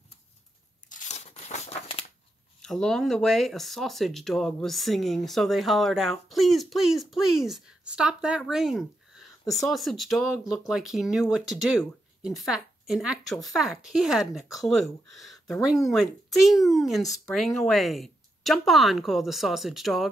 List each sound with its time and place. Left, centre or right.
0.8 s tearing: left
2.6 s speech: centre